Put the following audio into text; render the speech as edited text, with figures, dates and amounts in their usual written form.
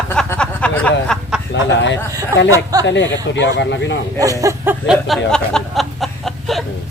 หลายๆแต่เลขกับตัวเดียวกันนะพี่น้อง เออ เลขตัวเดียวกัน